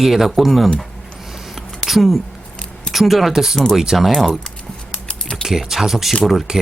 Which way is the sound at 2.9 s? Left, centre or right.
Centre.